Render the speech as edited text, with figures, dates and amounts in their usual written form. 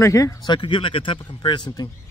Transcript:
Right here, so I could give like a type of comparison thing.